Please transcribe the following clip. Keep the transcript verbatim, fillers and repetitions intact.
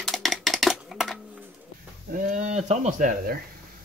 Uh, it's almost out of there.